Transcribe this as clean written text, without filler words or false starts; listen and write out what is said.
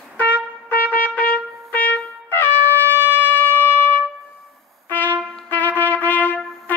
(no speech)